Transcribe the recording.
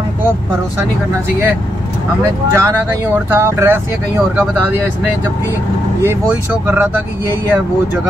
हमको भरोसा नहीं करना चाहिए। हमने जाना कहीं और था, एड्रेस ये कहीं और का बता दिया इसने, जबकि ये वही शो कर रहा था कि यही है वो जगह।